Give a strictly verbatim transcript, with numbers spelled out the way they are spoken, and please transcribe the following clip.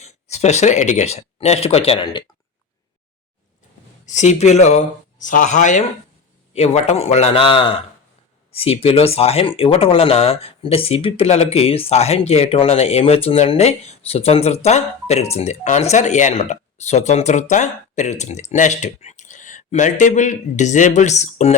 Special education. Next question అండి. సిపిలో సహాయం ఇవ్వటం వలన, సిపిలో సహాయం ఇవ్వటం వలన అంటే సిపి పిల్లలకి సహాయం చేయటం వలన ఏమవుతుందండి? స్వతంత్రత పెరుగుతుంది. ఆన్సర్ ఏ అనమాట, స్వతంత్రత పెరుగుతుంది. Next, multiple disables ఉన్న.